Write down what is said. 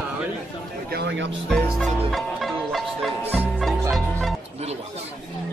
We're going upstairs to the pool upstairs. Little ones.